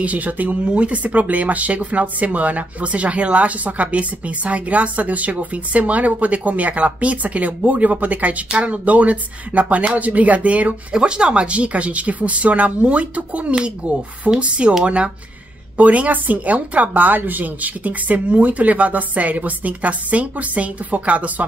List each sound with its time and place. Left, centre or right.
0.0 s speech: right
15.8 s speech: right